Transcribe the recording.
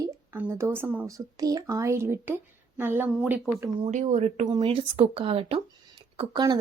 அந்த தோசை மாவு சுற்றி ஆயில் விட்டு நல்லா மூடி போட்டு மூடி ஒரு 2 மினிட்ஸ் குக் ஆகட்டும். குக் ஆனது.